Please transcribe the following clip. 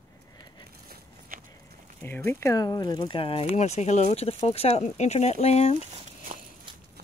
Here we go, little guy. You want to say hello to the folks out in internet land?